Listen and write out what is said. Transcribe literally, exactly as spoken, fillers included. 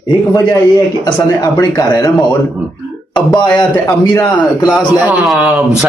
ایک وجہ یہ ہے کہ اساں نے اپنے گھر ہے نا ماحول، ابا آیا تے امی نا کلاس لے۔ ہاں۔